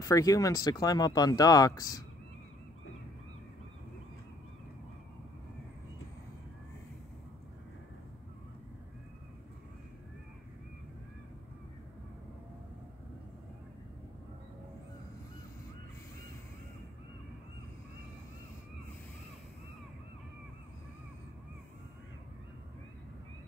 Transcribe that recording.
For humans to climb up on docks.